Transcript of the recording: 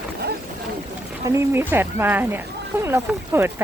อันนี้มีแฟลชมาเนี่ยเราเพิ่งเปิดแฟ